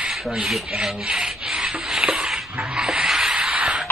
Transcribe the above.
Trying to get the house.